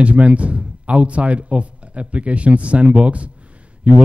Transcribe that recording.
Management outside of application sandbox, you will